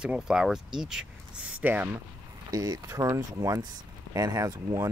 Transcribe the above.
Single flowers. Each stem, it turns once and has one.